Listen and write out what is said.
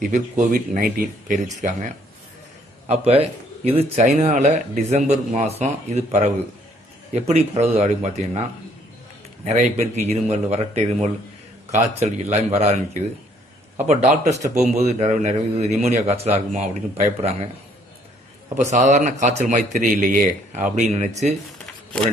இது பேர் கோவிட்-19 பேர் வச்சுருக்காங்க. அப்போ இது சைனாவில் டிசம்பர் மாதம் இது பரவுது. எப்படி பரவுது அப்படின்னு பார்த்தீங்கன்னா, நிறைய பேருக்கு இருமல், வறட்டு இருமல், காய்ச்சல் எல்லாமே வர ஆரம்பிக்குது. அப்போ டாக்டர்ஸ்ட்டை போகும்போது நிறைய நிறைய இது நிமோனியா காய்ச்சலாக இருக்குமா அப்படின்னு பயப்படுறாங்க. அப்போ சாதாரண காய்ச்சல் மாதிரி தெரியலையே அப்படின்னு நினச்சி உடனே.